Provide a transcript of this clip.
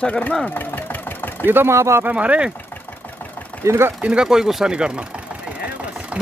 करना, ये तो माँ बाप है हमारे, इनका कोई गुस्सा नहीं करना।